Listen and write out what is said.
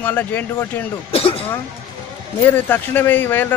మళ్ళీ జెంటు కొట్టిండు. మీరు తక్షణమే ఈ వైర్ల.